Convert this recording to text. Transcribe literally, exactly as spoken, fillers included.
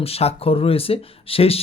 স্বাক্ষর রয়েছে সেই।